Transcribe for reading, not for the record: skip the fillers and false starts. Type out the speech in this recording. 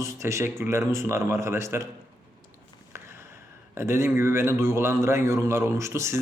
Teşekkürlerimi sunarım arkadaşlar. Dediğim gibi beni duygulandıran yorumlar olmuştu. Siz